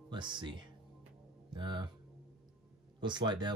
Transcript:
Let's see. Looks like that